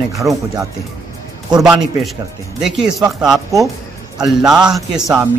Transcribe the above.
घरों को जाते हैं, कुर्बानी पेश करते हैं। देखिए, इस वक्त आपको अल्लाह के सामने।